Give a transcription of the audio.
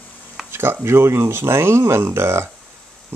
It's got Julian's name and